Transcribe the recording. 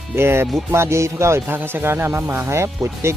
বুট মাহ দি থকা অভ্যাস আছে কাৰণে আমাৰ মাহে প্ৰত্যেক।